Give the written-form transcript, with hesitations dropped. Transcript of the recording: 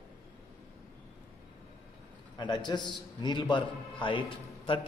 And adjust needle bar height 30